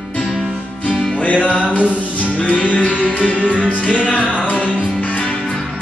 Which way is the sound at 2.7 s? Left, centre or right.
Left.